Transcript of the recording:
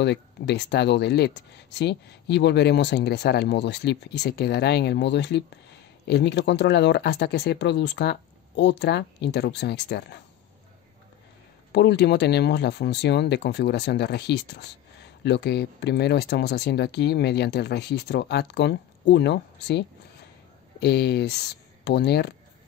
De estado de LED, ¿sí? Y volveremos a ingresar al modo sleep y se quedará en el modo sleep el microcontrolador hasta que se produzca otra interrupción externa. Por último tenemos la función de configuración de registros. Lo que primero estamos haciendo aquí mediante el registro ADCON 1, ¿sí?, es poner